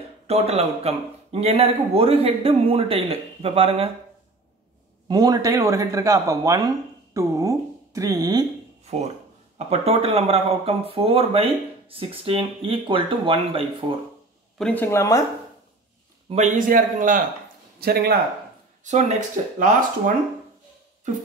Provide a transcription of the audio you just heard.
Total outcome. இங்கே என்ன இருக்குது? ஒரு ஹெட்டு மூணு டெய்லு. இப்போ பாருங்க, மூணு டெய்ல் ஒரு ஹெட் இருக்கா? அப்போ 1 2 3 4. அப்போ total number of outcome 4/16 equal to 1/4. புரிஞ்சுங்களாம்மா? ரொம்ப ஈஸியாக இருக்குங்களா? சரிங்களா? So next last one.